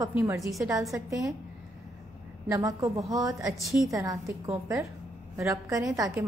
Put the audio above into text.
अपनी मर्ज़ी से डाल सकते हैं। नमक को बहुत अच्छी तरह टिक्कों पर रब करें ताकि।